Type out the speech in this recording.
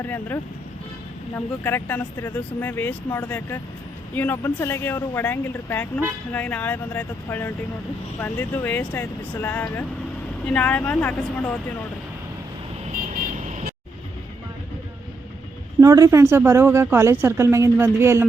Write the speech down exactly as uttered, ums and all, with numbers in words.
ಬರ್ರಿ ಅಂದರು. ನಮಗೂ ಕರೆಕ್ಟ್ ಅನಿಸ್ತಿರೋದು, ಸುಮ್ಮನೆ ವೇಸ್ಟ್ ಮಾಡೋದು ಯಾಕೆ? ಇವನೊಬ್ಬನ ಸಲಗೆ ಅವರು ಒಡ್ಯಂಗಿಲ್ಲ ರೀ ಪ್ಯಾಕ್ನು. ಹಾಗಾಗಿ ನಾಳೆ ಬಂದ್ರೆ ಆಯ್ತು ಹೊಳ್ಳಿ ಹೊಂಟಿವಿ ನೋಡ್ರಿ. ಬಂದಿದ್ದು ವೇಸ್ಟ್ ಆಯ್ತು ಬಿಸಿಲಾಗ. ಇನ್ನು ನಾಳೆ ಬಂದು ಹಾಕಿಸ್ಕೊಂಡು ಹೋಗ್ತೀವಿ ನೋಡ್ರಿ. ನೋಡ್ರಿ ಫ್ರೆಂಡ್ಸ್, ಬರುವಾಗ ಕಾಲೇಜ್ ಸರ್ಕಲ್ ಮ್ಯಾಗಿಂದ ಬಂದ್ವಿ. ಅಲ್ಲಿ.